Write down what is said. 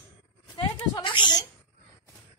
Te ekka sole sole.